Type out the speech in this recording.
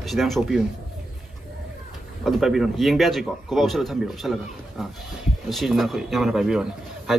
ꯁꯤꯗ ꯌꯥꯝ ꯁꯣꯛꯄꯤꯌꯨꯅꯦ꯫ ꯑꯗꯨ ꯄꯥꯏꯕꯤꯔꯣꯅꯦ꯫ ꯌꯦꯡꯕ ꯌꯥꯗ꯭ꯔꯤꯀꯣ? ꯈꯨꯕꯥꯛ ꯎꯞꯁꯜꯂ ꯊꯝꯕꯤꯔꯣ, ꯎꯞꯁꯜꯂꯒ꯫ ꯁꯤꯁꯤꯅ ꯑꯩꯈꯣꯏ ꯏꯌꯥꯝꯕꯅ ꯄꯥꯏꯕꯤꯔꯣꯅꯦ꯫ ꯍꯥꯏꯗꯤ꯫